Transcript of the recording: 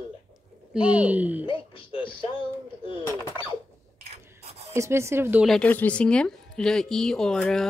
L. Makes the sound L. इसमें सिर्फ दो लेटर्स मिसिंग हैं, ई और।